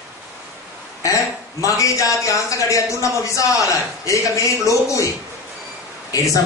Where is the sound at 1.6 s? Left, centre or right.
Left.